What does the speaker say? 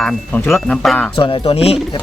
ลผงชูรสน้ำปลาส่วนไอ้ตัวนี้จะ